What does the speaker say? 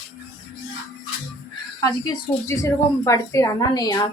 আজকে সবজি সেরকম বাড়িতে আনা নেই, আর।